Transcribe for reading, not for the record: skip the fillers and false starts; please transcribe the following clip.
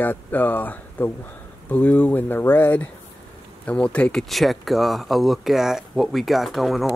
Got the blue and the red, and we'll take a look at what we got going on.